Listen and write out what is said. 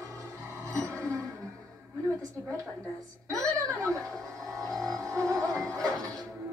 I wonder what this big red button does. No, no, no, no, no.